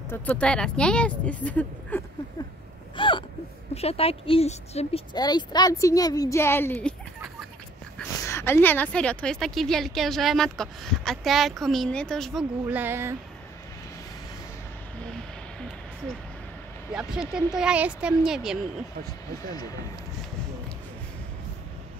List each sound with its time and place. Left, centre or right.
0.1 s a woman's voice: centre
3.0 s a sound: left
3.7 s a woman's voice: left; by 7.0 s centre
8.0 s a woman's voice: centre
16.9 s a woman's voice: centre